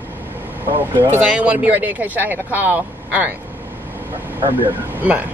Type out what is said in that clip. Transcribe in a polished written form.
Okay. Because I ain't want to be right there in case y'all had to call. All right. I'll be right there. Bye.